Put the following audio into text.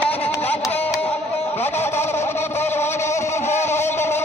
تہاڈا طالب پہلوان۔